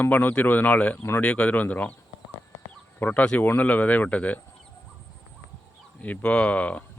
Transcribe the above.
சம்பா 120 நாள் முன்னாடியே கதிர் வந்துடும். புரட்டாசி 1ல் விதை விட்டது. இப்போது.